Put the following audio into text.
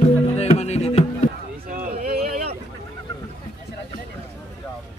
Dari mana ini, Teh? Ayo, ayo, ayo.